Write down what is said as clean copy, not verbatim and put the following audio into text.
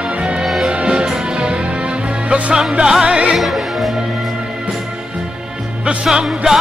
The sun died. The sun died.